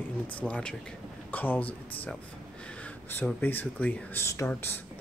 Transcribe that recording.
In its logic, calls itself. So it basically starts.